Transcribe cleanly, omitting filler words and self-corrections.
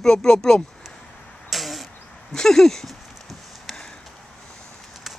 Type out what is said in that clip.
Blom, blom, blom.